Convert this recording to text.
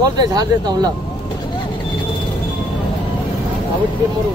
छोड़ दे, झाड़ देता हूँ, ला। अब मोर।